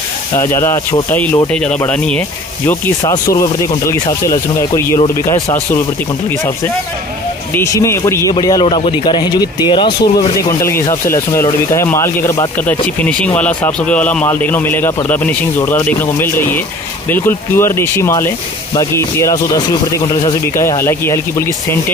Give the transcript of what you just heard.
ज़्यादा छोटा ही लोट है, ज़्यादा बड़ा नहीं है, जो कि 700 रुपये प्रति क्विंटल के हिसाब से लहसुन का एक और ये लोट बिका है 700 रुपये प्रति क्विंटल के हिसाब से। देशी में एक और ये बढ़िया लोट आपको दिखा रहे हैं, जो कि 1300 रुपये प्रति क्विंटल के हिसाब से लहसुन का लोट बिका है। माल की अगर बात करते हैं, अच्छी फिनिशिंग वाला, साफ सफाई वाला माल देखने को मिलेगा। पर्दा फिनिशिंग जोरदार देखने को मिल रही है, बिल्कुल प्योर देशी माल है। बाकी 1310 रुपये प्रति क्विंटल के हिसाब से बिका है। हालांकि हल्की फुल्की सेंटेड।